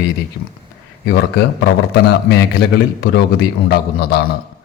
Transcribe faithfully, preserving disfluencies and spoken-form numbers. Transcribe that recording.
ഇരിക്കും. ഇവർക്ക് പ്രവർത്തന മേഖലകളിൽ പുരോഗതി ഉണ്ടാകുന്നതാണ്.